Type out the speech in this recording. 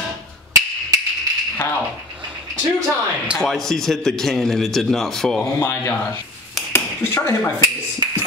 How? 2 times. Twice he's hit the can and it did not fall. Oh my gosh. Just try to hit my face.